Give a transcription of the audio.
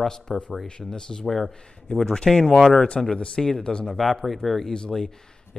Rust perforation. This is where it would retain water. It's under the seat. It doesn't evaporate very easily.